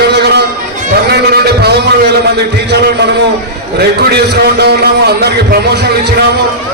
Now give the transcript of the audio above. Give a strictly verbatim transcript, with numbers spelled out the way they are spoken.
దగ్గర పన్నెండు నుండి పదమూడు వేల మంది టీచర్లను మనము రిక్రూట్ చేసుకుంటూ ఉన్నాము. అందరికీ ప్రమోషన్లు ఇచ్చినాము.